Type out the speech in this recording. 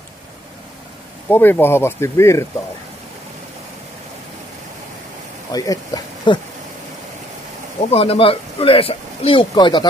Kovin vahvasti virtaa. Ai että. Onkohan nämä yleensä liukkaita?